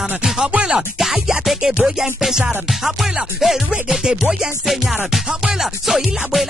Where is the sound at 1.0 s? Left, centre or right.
Centre.